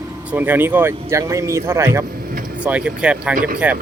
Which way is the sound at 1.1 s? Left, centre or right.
Right.